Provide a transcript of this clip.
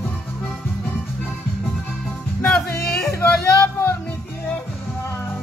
Nacido allá por mi tierra.